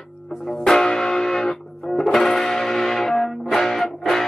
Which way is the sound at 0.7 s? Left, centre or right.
Centre.